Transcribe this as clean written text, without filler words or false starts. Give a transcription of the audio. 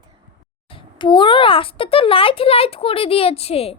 পুরো রাস্তাটা light light করে দিয়েছে।